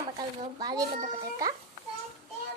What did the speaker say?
Bakal balik.